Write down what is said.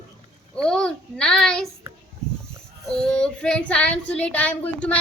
Oh, nice. Oh, friends, I am so late. I am going to my